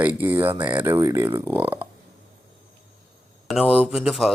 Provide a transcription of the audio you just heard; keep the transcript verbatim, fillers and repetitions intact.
Like ചെയ്യുക. നേരെ വീഡിയോയിലേക്ക് പോകാം. വനവകുപ്പിന്റെ.